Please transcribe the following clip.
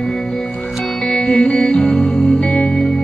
(no speech)